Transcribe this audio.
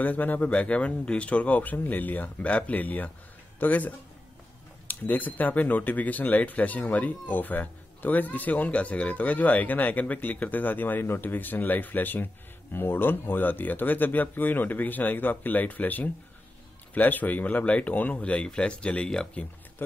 तो गाइस मैंने यहाँ पे backup and restore का ऑप्शन ले लिया, ऐप ले लिया। तो गाइस देख सकते हैं यहाँ पे notification light flashing हमारी ऑफ है। तो गाइस इसे ऑन कैसे करें? तो गाइस जो आइकन है, आइकन पे क्लिक करते साथ ही हमारी notification light flashing mode on हो जाती है। तो गाइस जब भी आपकी कोई नोटिफिकेशन आएगी तो आपकी लाइट फ्लैश होएगी, मतलब लाइट ऑन हो जाएगी, फ्लैश जलेगी आपकी। तो।